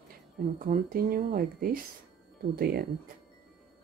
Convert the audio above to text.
And continue like this to the end.